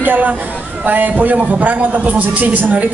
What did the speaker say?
Και άλλα πολύ όμορφα πράγματα, όπως μας εξήγησε νωρίτερα.